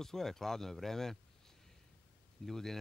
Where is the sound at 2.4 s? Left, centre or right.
Centre.